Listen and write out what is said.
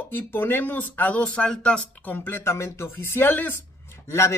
Y ponemos a dos altas completamente oficiales. La de